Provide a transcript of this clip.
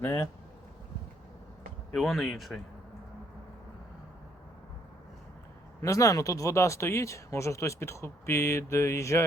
Не. І вон інший. Не знаю, ну тут вода стоїть, може, хтось під'їжджає.